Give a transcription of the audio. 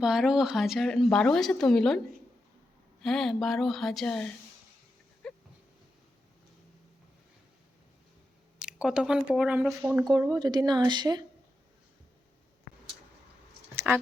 12,000, 12,000 তো মিলন? হ্যাঁ, 12,000। কতক্ষণ পর আমরা ফোন করব যদি না আসে?